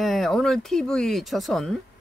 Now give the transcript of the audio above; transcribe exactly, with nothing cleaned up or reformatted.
네, 오늘 티비 조선.